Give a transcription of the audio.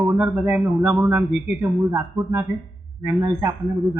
Honour બધા એમનું હુલામણું નામ જેકે છે, મૂળ રાજકોટના છે અને એમના વિશે આપણને બધું.